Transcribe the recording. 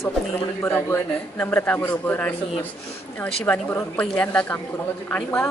स्वप्नील बरोबर, नम्रताबरोबर आणि शिवानीबरोबर पहिल्यांदा काम करून आणि मला.